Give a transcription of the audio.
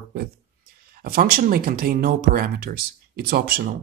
With. A function may contain no parameters. It's optional.